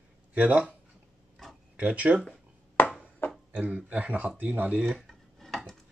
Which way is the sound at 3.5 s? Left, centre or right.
Right.